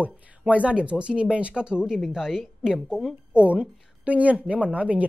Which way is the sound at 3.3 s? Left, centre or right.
Right.